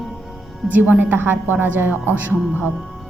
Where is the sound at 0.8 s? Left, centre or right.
Right.